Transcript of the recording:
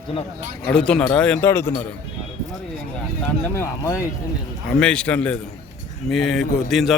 అడుగుతున్నారా? ఎంత అడుగుతున్నారు? అమ్మే ఇష్టం లేదు మీకు. దీని జత.